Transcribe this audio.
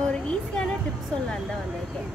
ஒரு ஈஸியான டிப்ஸ் சொல்லலான்னு தான் வந்திருக்கேன்.